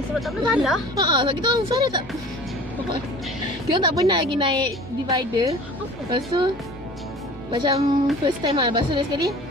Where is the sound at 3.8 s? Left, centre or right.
Centre.